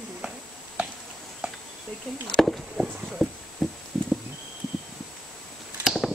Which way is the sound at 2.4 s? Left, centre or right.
Centre.